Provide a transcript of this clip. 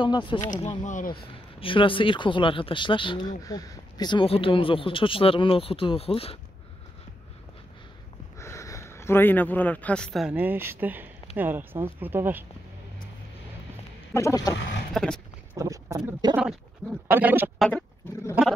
Ondan sesleniyor. Şurası ilkokul arkadaşlar. Bizim okuduğumuz okul, çocuklarımın okuduğu okul. Burası yine buralar pastane işte. Ne ararsanız burada var.